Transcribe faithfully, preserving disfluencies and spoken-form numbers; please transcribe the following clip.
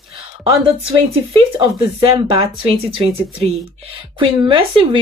On the twenty-fifth of December twenty twenty-three, Queen Mercy.